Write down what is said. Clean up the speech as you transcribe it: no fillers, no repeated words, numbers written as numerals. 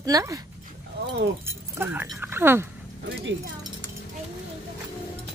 Na? Oo. Ah. Pwede.